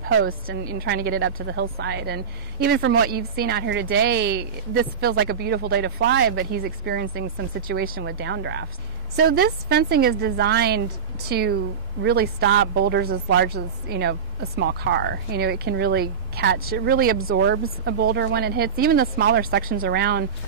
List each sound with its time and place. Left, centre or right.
0.1 s a woman's voice: right
0.5 s a woman's voice: right
17.2 s a woman's voice: right